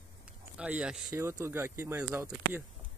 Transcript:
Aí, achei outro lugar aqui mais alto aqui.